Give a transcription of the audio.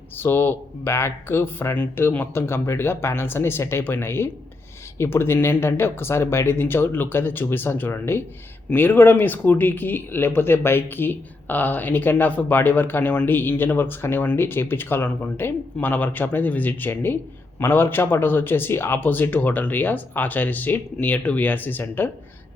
So back, front మొత్తం కంప్లీట్గా panels అన్నీ సెట్ అయిపోయినాయి. ఇప్పుడు దీన్ని ఏంటంటే ఒక్కసారి బయటకు దించే లుక్ అయితే చూపిస్తాను చూడండి. మీరు కూడా మీ స్కూటీకి లేకపోతే బైక్కి any kind of body work కానివ్వండి, ఇంజన్ వర్క్స్ కానివ్వండి చేయించుకోవాలనుకుంటే మన వర్క్షాప్ని అయితే విజిట్ చేయండి. మన వర్క్షాప్ అడ్రస్ వచ్చేసి opposite to Hotel Riyaz, Achari Street, near to VRC Centre.